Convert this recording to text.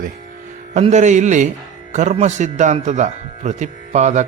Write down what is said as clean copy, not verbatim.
ಅಂದರೆ ಇಲ್ಲಿ ಕರ್ಮ ಸಿದ್ಧಾಂತದ ಪ್ರತಿಪಾದಕ.